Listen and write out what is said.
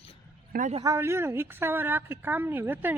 અને આજે હાવ લ્યો ને, રિક્ષાવાળા આખી કામની વેતણી.